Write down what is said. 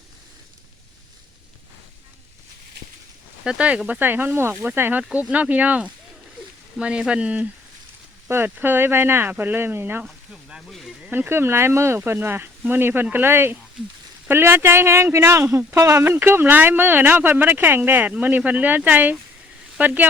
สเต้ยก็บ่ใส่ฮอดหมวกบ่ใส่ฮอดกรุ๊บเนาะพี่น้อง มื้อนี้เพิ่น เปิดเผยใบหน้าเพิ่นเลยมื้อนี้เนาะ มันครึ้มหลายมื้อเพิ่นว่ามื้อนี้เพิ่นก็เลย เพิ่นเหลือใจแฮงพี่น้อง เพราะว่ามันครึ้มหลายมื้อเนาะ เพิ่นบ่ได้แข่งแดด มื้อนี้เพิ่นเหลือใจ เพิ่นเกี่ยว